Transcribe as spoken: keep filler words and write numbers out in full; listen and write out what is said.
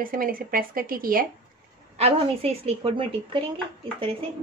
तरह से मैंने इसे प्रेस करके किया है। अब हम इसे इस लिक्विड में डिप करेंगे इस तरह से।